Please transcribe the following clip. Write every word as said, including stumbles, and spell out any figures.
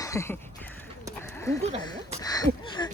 구글 아니야?